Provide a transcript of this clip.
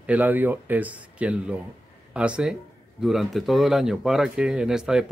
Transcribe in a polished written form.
Eladio es quien lo hace durante todo el año para que en esta época.